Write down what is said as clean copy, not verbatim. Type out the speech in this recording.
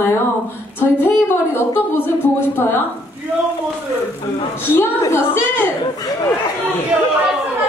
저희 페이버릿 어떤 모습 보고 싶어요? 귀여운 모습. 귀여운 모습!